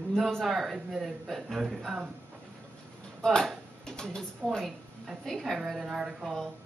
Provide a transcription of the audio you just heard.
Those are admitted, but, Okay. But to his point, I think I read an article.